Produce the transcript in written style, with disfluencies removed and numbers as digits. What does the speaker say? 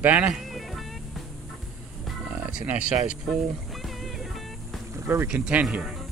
Cabana. It's a nice sized pool. We're very content here.